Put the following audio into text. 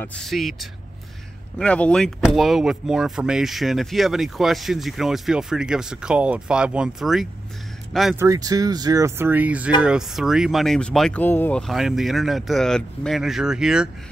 Seat. I'm going to have a link below with more information. If you have any questions, you can always feel free to give us a call at 513-932-0303. My name is Michael. I am the internet manager here.